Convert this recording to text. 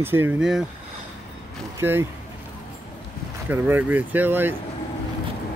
Here and there. Okay. Got a right rear taillight.